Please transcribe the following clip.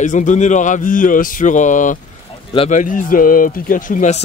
Ils ont donné leur avis sur la valise Pikachu de ma.